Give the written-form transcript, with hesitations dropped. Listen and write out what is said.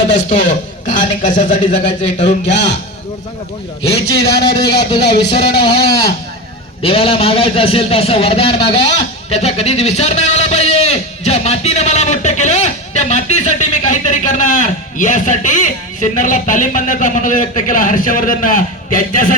असतो. का आणि कशासाठी जगायचं हे ठरवून घ्या. हेची दान देगा तुझा विसरण व्हावा. देवाला मागायचं असेल तर असं वरदान मागा, त्याचा कधीच विसर नाही आला पाहिजे. ज्या मातीने मला मोठं केलं त्या मातीसाठी मी काहीतरी करणार. यासाठी सिन्नरला तालीम बांधण्याचा मनोदय व्यक्त केला हर्षवर्धन त्यांच्यासाठी.